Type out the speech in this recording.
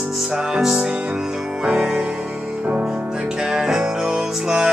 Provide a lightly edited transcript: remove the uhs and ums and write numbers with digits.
I've seen the way the candles light.